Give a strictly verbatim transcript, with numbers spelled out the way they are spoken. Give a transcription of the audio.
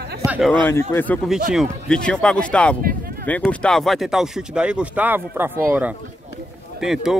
Giovanni começou com o Vitinho. Vitinho pra Gustavo. Vem Gustavo, vai tentar o chute daí, Gustavo pra fora. Tentou.